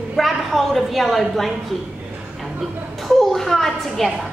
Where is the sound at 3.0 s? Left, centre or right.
Centre.